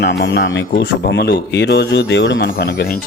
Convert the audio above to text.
నామమున మీకు శుభములు. ఈరోజు దేవుడు మనకు అనుగ్రహించిన